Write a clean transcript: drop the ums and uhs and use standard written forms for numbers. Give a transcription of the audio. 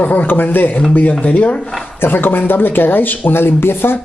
Os recomendé en un vídeo anterior, es recomendable que hagáis una limpieza.